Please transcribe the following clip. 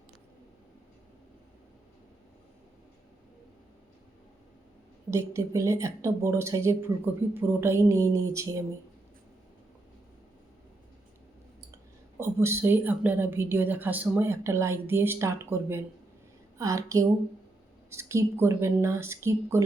দেখতে পেলে একটা বড় সাইজের ফুলকপি পুরোটাই নিয়ে নিয়েছি আমি। অবশ্যই আপনারা ভিডিও দেখার সময় একটা লাইক দিয়ে স্টার্ট করবেন, আর কেউ স্কিপ করবেন না। স্কিপ করলে।